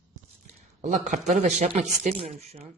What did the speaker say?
Allah, kartları da şey yapmak istemiyorum şu an.